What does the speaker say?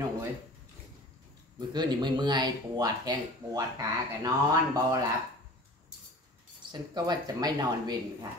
น้องเอ้ย เมื่อคืนนี่เมื่อยๆ ปวดแข้งปวดขาก็นอนบ่หลับ ฉันก็ว่าจะไม่นอนเว็นค่ะ